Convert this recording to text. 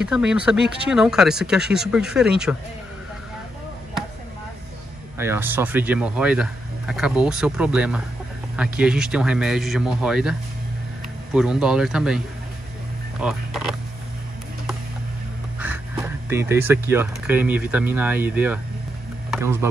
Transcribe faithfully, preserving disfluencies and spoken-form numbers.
E também não sabia que tinha não, cara. Isso aqui eu achei super diferente, ó. Aí, ó, sofre de hemorroida? Acabou o seu problema. Aqui a gente tem um remédio de hemorroida por um dólar também. Ó. Tem até isso aqui, ó. Creme vitamina A e D, ó. Tem uns bagulho.